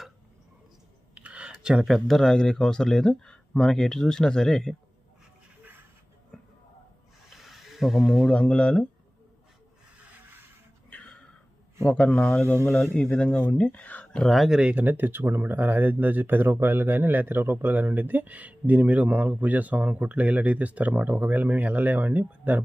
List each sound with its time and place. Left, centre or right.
1.1 s a sound: right
1.8 s speech: centre
2.3 s speech: centre
6.3 s a sound: centre
7.3 s snake: centre
8.3 s speech: centre
10.8 s a sound: left
11.9 s speech: left
14.3 s speech: centre
14.5 s speech: centre
14.8 s speech: right